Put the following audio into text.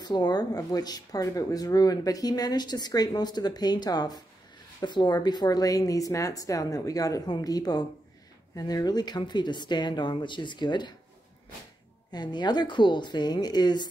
Floor, of which part of it was ruined, but he managed to scrape most of the paint off the floor before laying these mats down that we got at Home Depot. And they're really comfy to stand on, which is good. And the other cool thing is